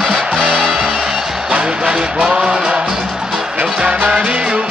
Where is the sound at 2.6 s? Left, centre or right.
Right.